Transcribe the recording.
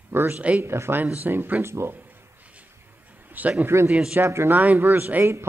Verse 8, I find the same principle. 2 Corinthians chapter 9, verse 8,